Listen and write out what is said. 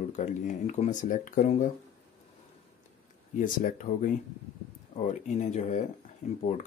कर लिए हैं। इनको मैं सिलेक्ट करूँगा, ये सिलेक्ट हो गई और इन्हें जो है इंपोर्ट।